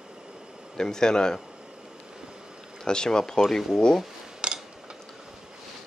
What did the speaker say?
냄새나요. 다시마 버리고.